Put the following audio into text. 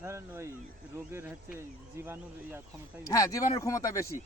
ধরেন ওই রোগের হচ্ছে জীবাণুর ক্ষমতাই। হ্যাঁ, জীবাণুর ক্ষমতা বেশি।